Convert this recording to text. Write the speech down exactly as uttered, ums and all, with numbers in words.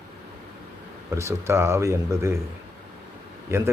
பரிசுத்த ஆவி என்பது எந்த